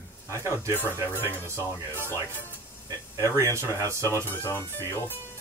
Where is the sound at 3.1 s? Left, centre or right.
Right.